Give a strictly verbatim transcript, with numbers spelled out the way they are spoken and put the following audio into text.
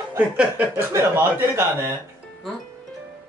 カメラ回ってるからね。うん。